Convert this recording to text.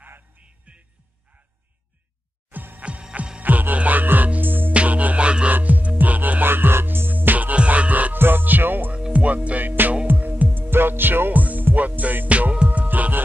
They're chewing what they doing. They're chewing what they doing.